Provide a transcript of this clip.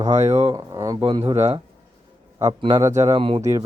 ভাই ও বন্ধুরা, আপনারা যারা মুদির।